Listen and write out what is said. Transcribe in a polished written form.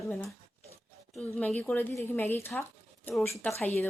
না। একটু ম্যাগি করে দিই, দেখি ম্যাগি খা, তারপর ওষুধটা খাইয়ে দেবো।